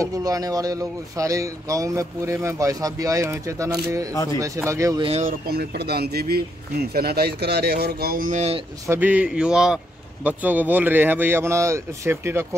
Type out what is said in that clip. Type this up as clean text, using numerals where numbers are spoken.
बिल्कुल आने वाले लोग सारे गांव में पूरे में भाई साहब भी आए हुए हैं, चेतानंद सुबह से लगे हुए हैं और अपने प्रधान जी भी सैनिटाइज करा रहे हैं और गांव में सभी युवा बच्चों को बोल रहे हैं भाई अपना सेफ्टी रखो।